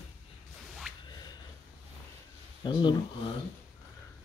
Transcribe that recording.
A little. Closet.